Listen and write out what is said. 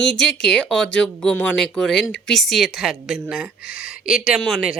নিজেকে অযোগ্য মনে করেন পিছিয়ে থাকবেন না, এটা মনে।